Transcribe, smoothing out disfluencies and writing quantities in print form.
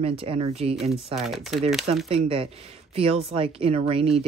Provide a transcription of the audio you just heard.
Energy inside. So there's something that feels like in a rainy